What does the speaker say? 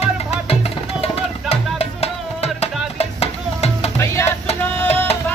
और भाभी सुनो और दादा सुनो और दादी सुनो, भैया सुनो।